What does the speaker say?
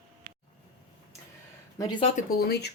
Нарізати полуничку.